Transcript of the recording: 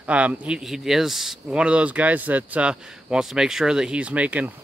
He is one of those guys that wants to make sure that he's making